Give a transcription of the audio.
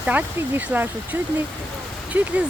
Так підійшла, що чуть ли.